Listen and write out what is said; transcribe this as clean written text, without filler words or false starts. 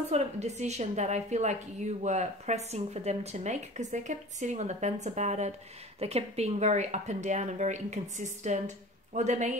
Sort of decision that I feel like you were pressing for them to make, because they kept sitting on the fence about it. They kept being very up and down and very inconsistent. Or they may